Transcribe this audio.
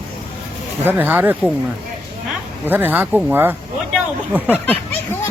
บ่ทันได้หาเด้อกุ้งนะ ฮะ บ่ทันได้หากุ้งหวะ โอ้ เจ้า